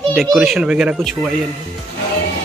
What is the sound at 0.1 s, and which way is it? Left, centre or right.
A man's voice, centre.